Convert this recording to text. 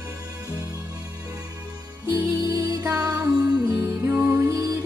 이 다음 일요일에.